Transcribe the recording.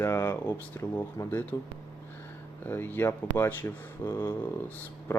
Обстрілу Охматдиту я побачив.